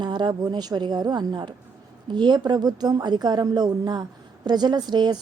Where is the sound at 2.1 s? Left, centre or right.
Right.